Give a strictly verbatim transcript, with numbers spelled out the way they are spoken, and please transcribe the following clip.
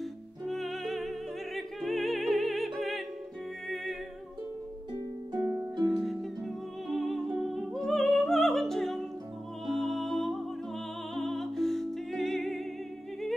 Perché ben mio lungi ancora ti.